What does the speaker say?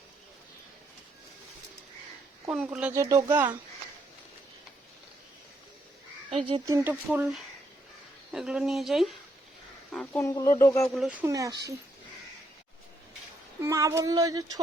কোনগুলো যে ডোগা, এই যে তিনটে ফুল, এগুলো নিয়ে যাই, আর কোনগুলো ডোগাগুলো শুনে আসি। মা বললো যে।